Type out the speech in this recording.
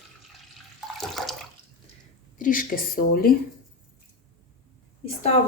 Трішки солі. І ставлю.